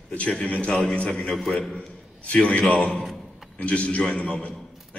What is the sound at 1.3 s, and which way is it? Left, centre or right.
Speech, centre.